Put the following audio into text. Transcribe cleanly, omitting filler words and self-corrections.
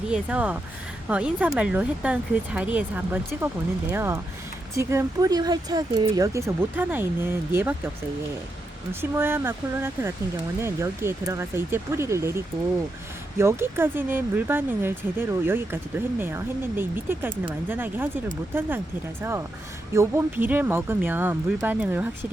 자리에서 인사말로 했던 그 자리에서 한번 찍어 보는데요. 지금 뿌리 활착을 여기서 못한 아이는 얘밖에 없어요. 얘. 시모야마 콜로나타 같은 경우는 여기에 들어가서 이제 뿌리를 내리고 여기까지는 물 반응을 제대로 여기까지도 했네요. 했는데 이 밑에까지는 완전하게 하지를 못한 상태라서 요번 비를 먹으면 물 반응을 확실히.